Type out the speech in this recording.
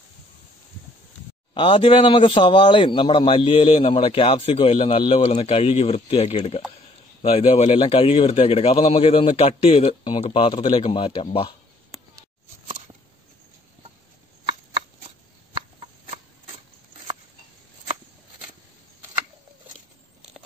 ആദ്യമേ നമുക്ക് സവാളയും നമ്മുടെ മല്ലിയിലയും നമ്മുടെ ക്യാപ്സിക്കോ എല്ലാം നല്ലപോലെ ഒന്ന് കഴുകി വൃത്തിയാക്കി എടുക്കാം. ഇതേപോലെ എല്ലാം കഴുകി വൃത്തിയാക്കി എടുക്കാം. അപ്പൊ നമുക്ക് ഇതൊന്ന് കട്ട് ചെയ്ത് നമുക്ക് പാത്രത്തിലേക്ക് മാറ്റാം. ബാ.